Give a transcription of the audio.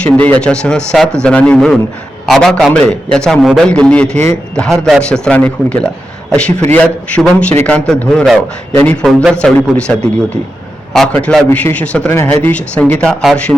शिंदे याच्यासह 7 जणांनी मिळून आबा कांबळे याचा मोबाईल गल्ली येथे धारदार शस्त्राने खून केला, अशी फिर्याद शुभम श्रीकांत धोळराव यांनी फौजदार चावडी पोलिसात दिली होती. हा खटला विशेष सत्र न्यायाधीश संगीता आर. शिंदे.